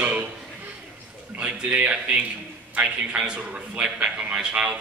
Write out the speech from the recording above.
So, like today, I think I can kind of sort of reflect back on my childhood.